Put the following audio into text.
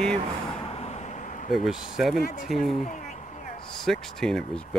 It was 1716 it was built.